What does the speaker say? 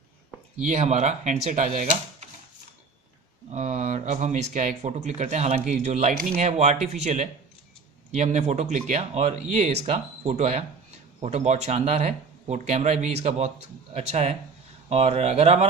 ये हमारा हैंडसेट आ जाएगा। और अब हम इसका एक फ़ोटो क्लिक करते हैं। हालांकि जो लाइटनिंग है वो आर्टिफिशियल है। ये हमने फ़ोटो क्लिक किया और ये इसका फ़ोटो आया। फ़ोटो बहुत शानदार है, फ़ोटो कैमरा भी इसका बहुत अच्छा है। और अगर हमारा